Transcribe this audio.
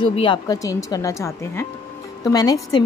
जो भी आपका चेंज करना चाहते हैं। तो मैंने